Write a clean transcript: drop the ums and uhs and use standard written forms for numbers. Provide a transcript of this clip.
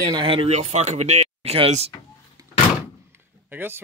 And I had a real fuck of a day because I guess.